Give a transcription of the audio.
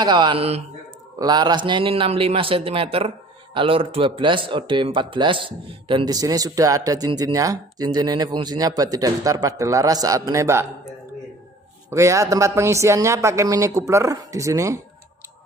Kawan, larasnya ini 65 cm, alur 12, OD 14, dan di sini sudah ada cincinnya. Cincin ini fungsinya buat tidak getar pada laras saat menembak. Oke ya, tempat pengisiannya pakai mini coupler di sini.